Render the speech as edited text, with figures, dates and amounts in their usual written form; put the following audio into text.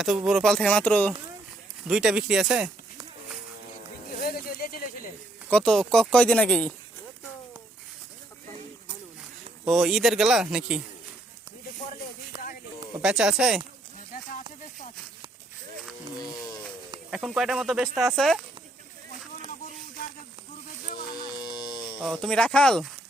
এত বড় পাল থেকে মাত্র দুইটা বিক্রি আছে। কত কয়দিন আগেই? ও ঈদের গেলা নাকি? ও বেচা আছে? এখন কয়টার মতো বেচতে আছে? ও তুমি রাখাল?